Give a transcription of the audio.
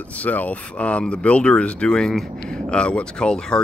Itself, the builder is doing what's called hard.